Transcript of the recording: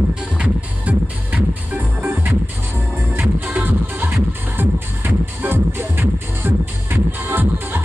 (no speech)